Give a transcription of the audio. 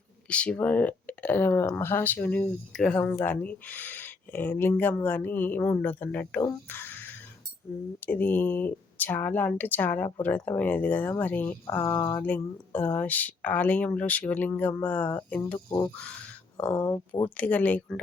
మహాశివుని విగ్రహం కానీ లింగం కానీ ఏమి ఉండదు అన్నట్టు. ఇది చాలా అంటే చాలా పురాతనమైనది కదా. మరి ఆ ఆలయంలో శివలింగం ఎందుకు పూర్తిగా లేకుండా.